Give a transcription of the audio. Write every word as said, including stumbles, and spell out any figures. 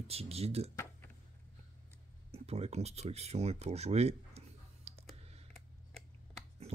Petit guide pour la construction et pour jouer.